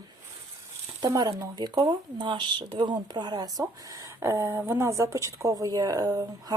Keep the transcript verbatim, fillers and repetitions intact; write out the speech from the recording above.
Тамара Новікова, наш двигун прогресу. Вона започатковує.